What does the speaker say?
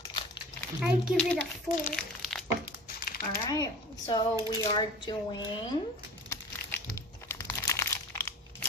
I give it a 4. All right, so we are doing.